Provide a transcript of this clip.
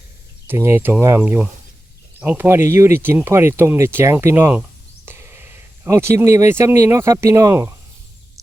ตัวใหญ่ตัวงามอยู่ เอาพอได้อยู่ได้กินพอได้ต้มได้แกงพี่น้อง เอาคลิปนี้ไว้ซ้ำนี้เนาะครับพี่น้อง